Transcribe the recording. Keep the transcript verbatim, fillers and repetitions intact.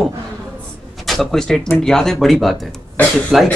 सबको स्टेटमेंट याद है, बड़ी बात है, बस अप्लाई।